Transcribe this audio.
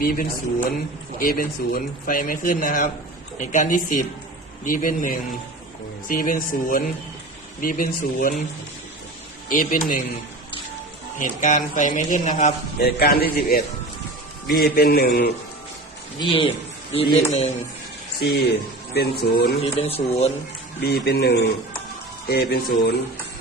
B เป็น0 A เป็น0ไฟไม่ขึ้นนะครับ เหตุการณ์ที่10 D เป็น1 C เป็น0 B เป็น0 A เป็น1เหตุการณ์ไฟไม่ขึ้นนะครับ เหตุการณ์ที่11 B เป็น1 D เป็น1 C เป็น0 C เป็น0 B เป็น1 A เป็น0